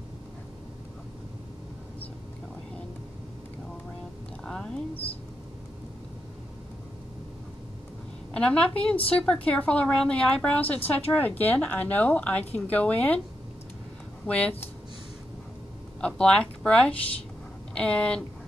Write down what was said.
So go ahead and go around the eyes. And I'm not being super careful around the eyebrows, etc. Again, I know I can go in with a black brush and